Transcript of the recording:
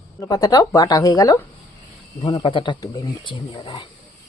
ধনে পাতাটাও বাটা হয়ে গেল, ধনে পাতাটা তুলে নিচ্ছি আমি এবার।